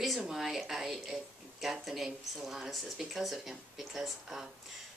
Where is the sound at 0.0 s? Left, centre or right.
Centre.